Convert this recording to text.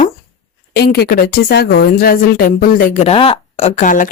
ఇంక ఇక్కడ వచ్చేసి ఆ గోవిందరాజుల టెంపుల్ దగ్గర.